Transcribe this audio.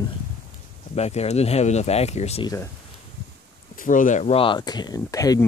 Back there. I didn't have enough accuracy to throw that rock and peg.